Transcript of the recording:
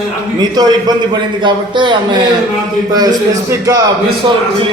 మీతో ఇబ్బంది పడింది కాబట్టి ఆమె స్పెసిఫిక్గా ప్రెస్ వాళ్ళ.